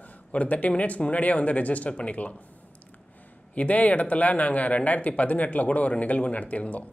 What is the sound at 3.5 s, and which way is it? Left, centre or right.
Speech, left.